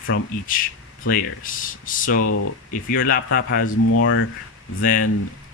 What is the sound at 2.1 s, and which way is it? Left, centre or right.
Speech, left.